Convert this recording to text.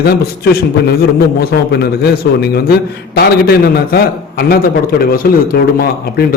இதான் இப்போ சுச்சுவேஷன் போயின்னு இருக்கு, ரொம்ப மோசமாக போயின்னு இருக்கு. ஸோ நீங்கள் வந்து டார்கெட்டே என்னன்னாக்கா அண்ணாத்த படத்தோடைய வசூல் இது தோடுமா அப்படின்ற.